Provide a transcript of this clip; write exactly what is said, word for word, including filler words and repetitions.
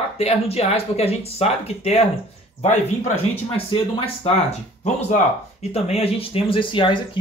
Terno de ás, porque a gente sabe que terno vai vir pra gente mais cedo ou mais tarde. Vamos lá. E também a gente temos esse ás aqui.